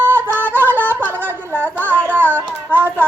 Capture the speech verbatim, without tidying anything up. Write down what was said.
जागवला पालघर जिल्हा सारा. हा.